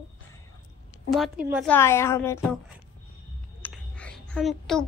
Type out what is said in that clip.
बहुत ही मज़ा आया हमें तो। हम तो।